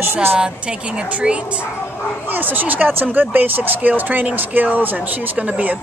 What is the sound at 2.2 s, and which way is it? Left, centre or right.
Speech, right.